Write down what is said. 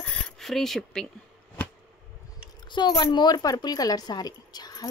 Free shipping. So one more purple colour sari, చాలా.